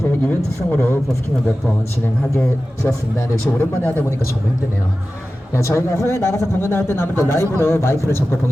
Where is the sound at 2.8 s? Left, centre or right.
Left.